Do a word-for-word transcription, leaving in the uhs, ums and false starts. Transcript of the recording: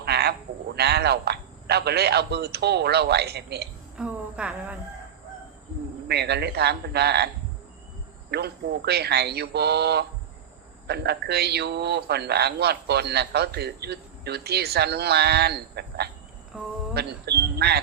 หาปู่นะเราอะเราก็เลยเอาเบอร์โทรเราไว้ให้แม่ โอ้ค่ะแม่วัน อืมแม่ก็เลยถามเพิ่นว่าอัน หลวงปู่เคยให้อยู่บ่ เพิ่นว่าเคยอยู่เพิ่นว่างวดก่อนน่ะเขาถืออยู่อยู่ที่สนุมานเพิ่นว่า โอ้ เพิ่นเพิ่นมา